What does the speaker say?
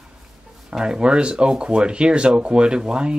Alright, where is Oakwood? Here's Oakwood. Why?